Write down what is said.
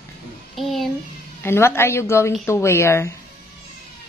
And what are you going to wear?